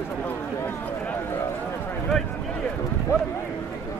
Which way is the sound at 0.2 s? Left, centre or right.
Left.